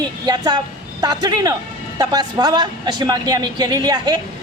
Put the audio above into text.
याचा तातडीनं तपास व्हावा अशी मागणी आम्ही केलेली आहे.